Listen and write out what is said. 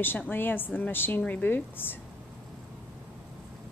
Patiently as the machine reboots.